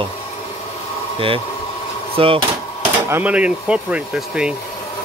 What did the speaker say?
Okay, so I'm gonna incorporate this thing.